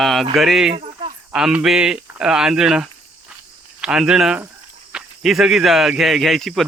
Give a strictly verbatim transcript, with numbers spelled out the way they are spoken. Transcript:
गरे, आंबे, आंजणं आंजणं ही सगळी जा घ्याय घ्यायची पद्धत.